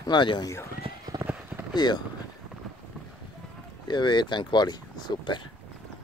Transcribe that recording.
Nagyon jó. Jó. Jövő héten kvali. Szuper.